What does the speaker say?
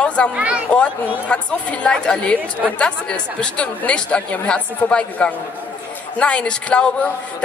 Grausamen Orten, hat so viel Leid erlebt und das ist bestimmt nicht an ihrem Herzen vorbeigegangen. Nein, ich glaube,